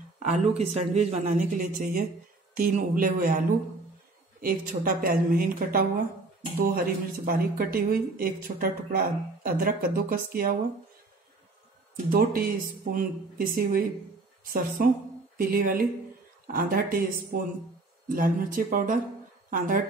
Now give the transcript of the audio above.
आलू की सैंडविच बनाने के लिए चाहिए 3 उबले हुए आलू, एक छोटा प्याज महीन कटा हुआ, 2 हरी मिर्च बारीक कटी हुई, एक छोटा टुकड़ा अदरक कद्दूकस किया हुआ, 2 टीस्पून पिसी हुई सरसों पीली वाली, आधा टीस्पून लाल मिर्ची पाउडर, आधा।